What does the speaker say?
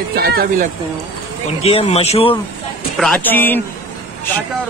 चाचा भी लगते हैं उनकी ये मशहूर प्राचीन।